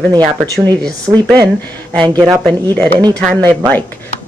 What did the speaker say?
The opportunity to sleep in and get up and eat at any time they'd like.